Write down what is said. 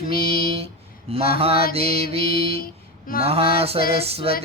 Mahadevi Mahasaraswati.